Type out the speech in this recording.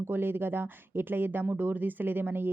అనుకోలేదు కదా, ఎట్లా చేద్దాము, డోర్ తీస్తలేదు, ఏమైనా.